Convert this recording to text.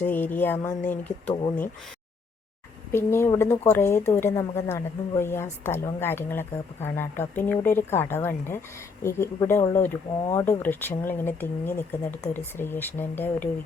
Area ആണെന്ന് എനിക്ക് തോന്നി. പിന്നെ ഇവിടുന്ന് കുറേ ദൂരം നമുക്ക് നടന്നു പോയി ആ സ്ഥലവും കാര്യങ്ങളൊക്കെ കാണാം കേട്ടോ. പിന്നെ ഇവിടെ ഒരു കടവുണ്ട്. ഇവിടെ ഉള്ള ഒരുപാട് വൃക്ഷങ്ങളിങ്ങനെ തിങ്ങി നിൽക്കുന്നിടത്ത് ഒരു ശ്രീകൃഷ്ണന്റെ ഒരു